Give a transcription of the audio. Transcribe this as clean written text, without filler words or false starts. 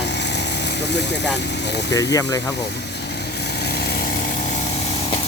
ร่วมด้วยช่วยกัน โอเคเยี่ยมเลยครับผม